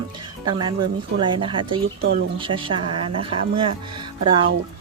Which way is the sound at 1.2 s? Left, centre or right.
Centre.